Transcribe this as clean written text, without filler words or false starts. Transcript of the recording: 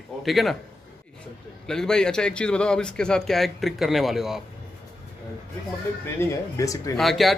ठीक है ना ललित भाई। अच्छा एक चीज़ बताओ, अब इसके साथ क्या एक ट्रिक करने वाले हो आप? ट्रिक मतलब ट्रेनिंग है, बेसिक ट्रेनिंग। हाँ, क्या।